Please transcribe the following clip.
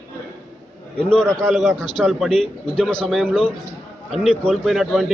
ఎన్నో రకాలుగా కష్టాలు పడి ఉద్యమ సమయంలో అన్నీ కోల్పోయినటువంటి.